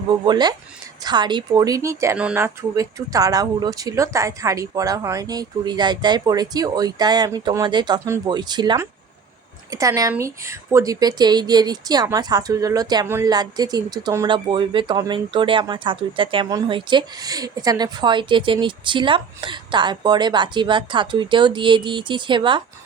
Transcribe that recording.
বলে শাড়ি পরিনি, কেননা খুব একটু তাড়াহুড়ো ছিল, তাই শাড়ি পরা হয়নি। এই চুড়িদারটাই পরেছি, ওইটাই আমি তোমাদের তখন বলছিলাম। এখানে আমি প্রদীপে তেল দিয়ে দিচ্ছি। আমার শাশুড়িগুলো কেমন লাগছে কিন্তু তোমরা বলবে কমেন্ট করে আমার শাশুড়িটা কেমন হয়েছে। এখানে ফয় কেটে নিচ্ছিলাম, তারপরে বাতিবার শাশুড়িতেও দিয়ে দিয়েছি সেবা।